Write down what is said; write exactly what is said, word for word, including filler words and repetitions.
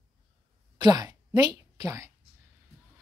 Klaar. Nee, klaar.